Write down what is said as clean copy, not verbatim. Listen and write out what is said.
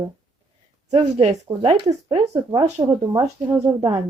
Завжди складайте список вашого домашнього завдання.